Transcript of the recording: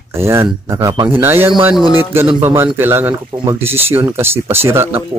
Ayan, nakapanghinayang man, ngunit ganun pa man, kailangan ko pong magdesisyon kasi pasira na po.